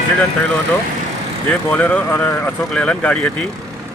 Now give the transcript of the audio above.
Accident થયેલો હતો, જે બોલેરો અને અશોક લેલન્ડ ગાડી હતી.